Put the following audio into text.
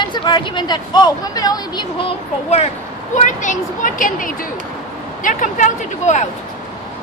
Argument that, oh, women only leave home for work. Poor things, what can they do? They're compelled to go out.